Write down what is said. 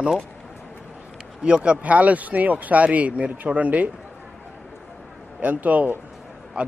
ఈ యొక్క ప్యాలెస్ని ఒకసారి మీరు చూడండి, ఎంతో.